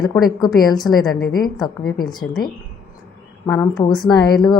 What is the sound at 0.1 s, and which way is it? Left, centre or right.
A woman's voice, centre.